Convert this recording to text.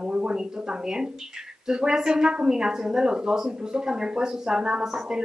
Muy bonito también. Entonces voy a hacer una combinación de los dos. Incluso también puedes usar nada más este.